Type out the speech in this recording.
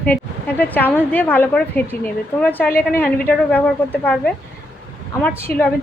একটা চামচ দিয়ে ভালো করে ফেটিয়ে নেবে। তোমরা চাইলে এখানে হ্যান্ড বিটারও ব্যবহার করতে পারবে, আমার ছিল, আমি।